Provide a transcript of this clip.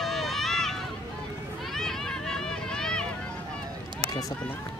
कैसा पला?